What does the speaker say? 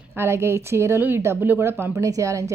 అలాగే ఈ చీరలు, ఈ డబ్బులు కూడా పంపిణీ చేయాలని.